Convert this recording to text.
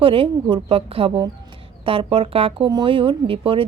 করে ঘুরপাক খাবো। তারপর কাক ও ময়ূর বিপরীত।